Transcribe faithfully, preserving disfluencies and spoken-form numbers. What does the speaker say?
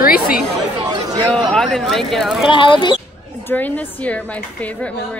Greasy. Yo, I didn't make it. Can I have a piece? During this year, my favorite memory.